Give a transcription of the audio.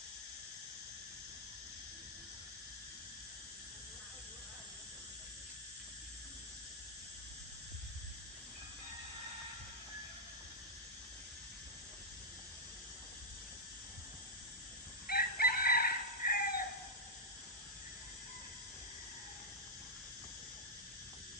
(no speech)